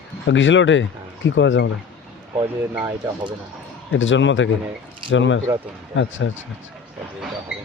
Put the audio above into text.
গেছিল ওঠে? হ্যাঁ। কি করা যায় আমরা? কয় যে না, এটা হবে না। এটা জন্ম থেকে? মানে জন্মের পুরাতন। আচ্ছা আচ্ছা আচ্ছা। কয় যে এটা হবে।